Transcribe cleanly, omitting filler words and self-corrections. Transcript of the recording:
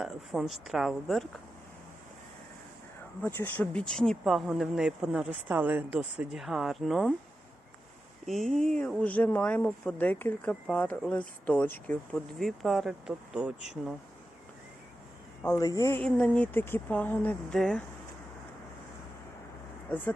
Фон Штрауберг. Бачу, що бічні пагони в неї понаростали досить гарно. І вже маємо по декілька пар листочків, по дві пари то точно. Але є і на ній такі пагони, де